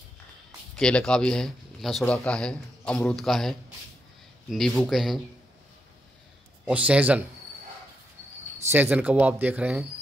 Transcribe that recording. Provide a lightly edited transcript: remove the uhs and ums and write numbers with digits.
केले का भी है, लहसुड़ा का है, अमरूद का है, नींबू के हैं और सहजन का वो आप देख रहे हैं।